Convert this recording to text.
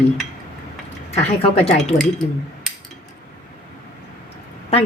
ค่ะให้เขากระจายตัวนิดนึง